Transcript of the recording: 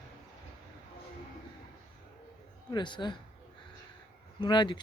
Burası Muradik.